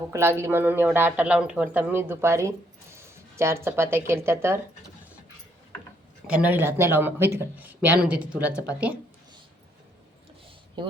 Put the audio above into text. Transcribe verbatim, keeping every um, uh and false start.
भूक लागली म्हणून एवढा आटा लावून ठेवला मी दुपारी चार चपात्या केलत्या. तर त्या नळीला हात नाही लावा होय तिकडं, मी आणून देते तुला चपाती. हे.